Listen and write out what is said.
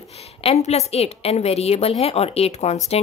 N plus 8, n variable है और 8 constant.